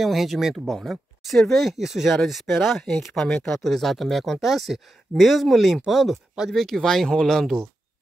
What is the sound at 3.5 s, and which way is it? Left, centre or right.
Speech, centre.